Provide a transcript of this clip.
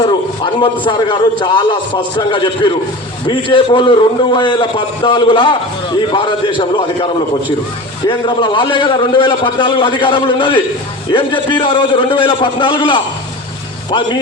Hanumanth sir గారు చాలా స్పష్టంగా చెప్పారు. బీజేపీ వాళ్ళు 2014లో ఈ భారతదేశంలో అధికారంలోకి వచ్చారు. కేంద్రంలో వాళ్ళే కదా 2014లో అధికారంలో ఉన్నది. ఏం చెప్పారు ఆ రోజు 2014లో? మీ